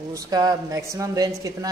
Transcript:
उसका maximum range कितना?